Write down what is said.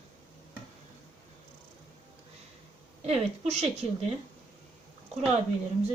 Evet, bu şekilde kurabiyelerimizi.